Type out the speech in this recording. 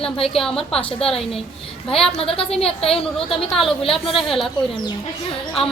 ভাই, কেউ আমার পাশে দাঁড়াই নাই। ভাই, আপনাদের কাছে আমি একটাই অনুরোধ, আমি কালো বলে আপনারা হেলা কইরেন না।